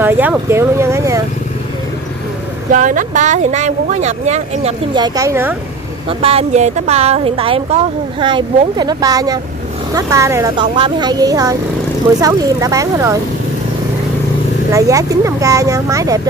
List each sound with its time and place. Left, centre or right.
0.0 s speech: centre
2.7 s a woman's voice: right; by 5.6 s centre
6.0 s a woman's voice: right
14.7 s speech: centre